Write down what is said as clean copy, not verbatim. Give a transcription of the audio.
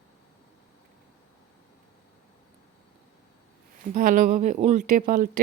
ভালোভাবে উল্টে পাল্টে।